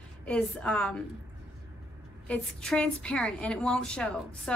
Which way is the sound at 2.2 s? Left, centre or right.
Centre.